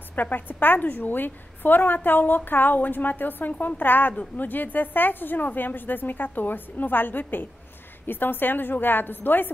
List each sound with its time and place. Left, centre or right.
0.1 s a woman's voice: left